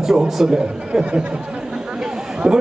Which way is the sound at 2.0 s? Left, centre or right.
Centre.